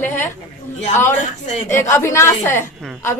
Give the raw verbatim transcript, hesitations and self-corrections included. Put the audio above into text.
है और एक अविनाश है।